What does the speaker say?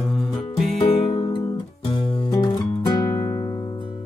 (no speech)